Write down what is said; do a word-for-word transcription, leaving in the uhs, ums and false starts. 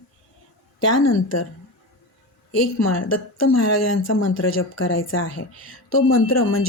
त्यानंतर एक माळ दत्त महाराजांचा मंत्र जप करायचा आहे. तो मंत्र म्हणजे.